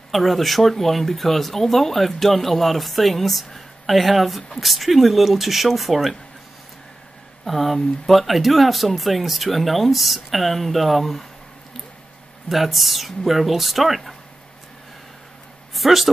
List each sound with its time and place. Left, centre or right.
0.1 s speech: centre
7.4 s speech: centre
12.4 s speech: centre
15.7 s speech: centre